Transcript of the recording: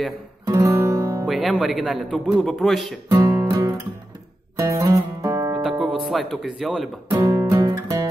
BM в оригинале, то было бы проще. Вот такой вот слайд только сделали бы.